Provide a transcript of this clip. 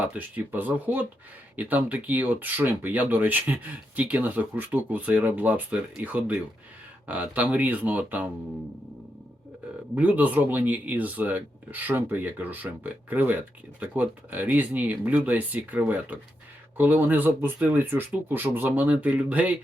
Платиш типа за вход, і там такі от shrimp и. Я, до речі, тільки на таку штуку в цей Red Lobster і ходив. Там різного там блюда зроблені із shrimp и, я кажу shrimp и, креветки. Так от, різні блюда із цих креветок. Коли вони запустили цю штуку, щоб заманити людей,